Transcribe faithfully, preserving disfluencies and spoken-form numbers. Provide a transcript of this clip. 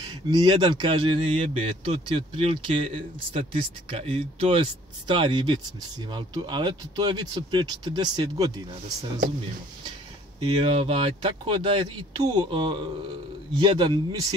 Nijedan, kaže, ne jebe, to ti je otprilike statistika i to je stari vic, mislim, ali, tu, ali eto, to je vic od prije četrdeset godina, da se razumijemo. I ovaj, tako da je i tu uh, jedan, mislim,